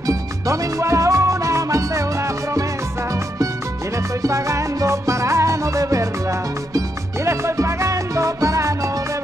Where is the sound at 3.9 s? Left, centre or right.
Right.